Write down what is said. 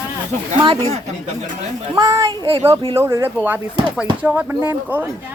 ไม่พี่ ไม่เอ้ยเบอร์พี่โลเลยเพราะว่าพี่เสี่ยวไฟช็อตมันแน่นเกิน